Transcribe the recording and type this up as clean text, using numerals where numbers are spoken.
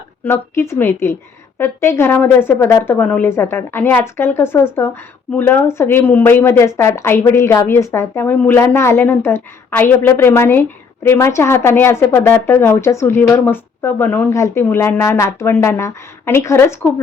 नक्कीच मिळतील. प्रत्येक घरामध्ये असे पदार्थ बनवले जातात. आणि आजकाल कसं असतं, मुलं सगळी मुंबईमध्ये असतात, आईवडील गावी असतात, त्यामुळे मुलांना आल्यानंतर आई आपल्या प्रेमाने, प्रेमाच्या हाताने असे पदार्थ गावच्या चुलीवर मस्त बनवून घालते मुलांना, नातवंडांना आणि खरंच खूप.